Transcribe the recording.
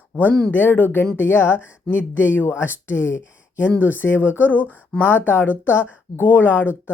ಒಂದೆರಡು ಗಂಟೆಯ ನಿದ್ದೆಯು ಅಷ್ಟೇ ಎಂದು ಸೇವಕರು ಮಾತಾಡುತ್ತಾ ಗೋಳಾಡುತ್ತಾ.